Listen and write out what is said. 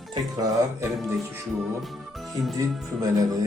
Tekrar elimdeki şu hindi fümeleri.